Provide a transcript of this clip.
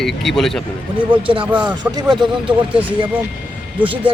কি বলেছে আপনাদের? উনি বলছেন আমরা সঠিকভাবে তদন্ত করতেছি এবং দোষীদের।